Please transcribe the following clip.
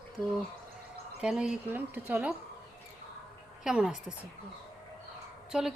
তো কেন ইয়ে করলাম, তো চলো কেমন আসতেছে চলো।